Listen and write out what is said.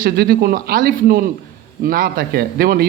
যদি কোনো আলিফ নুন না থাকে, যেমন।